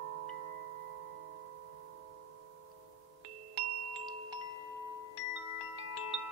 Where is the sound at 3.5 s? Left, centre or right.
Right.